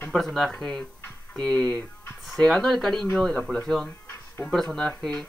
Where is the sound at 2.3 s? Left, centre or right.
Centre.